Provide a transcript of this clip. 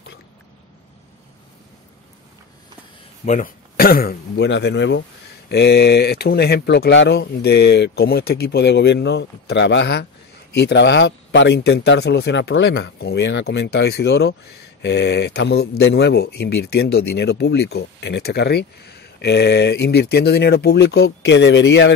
Bueno, buenas de nuevo. Esto es un ejemplo claro de cómo este equipo de gobierno trabaja y trabaja para intentar solucionar problemas. Como bien ha comentado Isidoro, estamos de nuevo invirtiendo dinero público en este carril, invirtiendo dinero público que debería haber